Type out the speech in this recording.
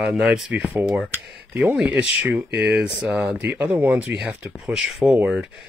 Knives before. The only issue is the other ones we have to push forward.